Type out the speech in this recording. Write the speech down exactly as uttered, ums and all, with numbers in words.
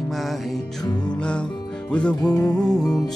My true love with a wound.